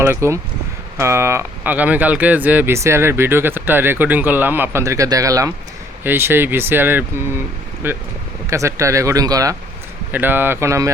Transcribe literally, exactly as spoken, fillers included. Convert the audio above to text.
আলাইকুম। আগামীকালকে যে ভিসিআরের ভিডিও ক্যাসেটটা রেকর্ডিং করলাম, আপনাদেরকে দেখালাম, এই সেই ভিসিআরের ক্যাসেটটা রেকর্ডিং করা। এটা এখন আমি।